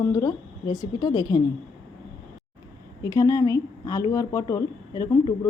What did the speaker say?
বন্ধুরা, রেসিপিটা দেখে নিই। এখানে আমি আলু আর পটল এরকম টুকরো।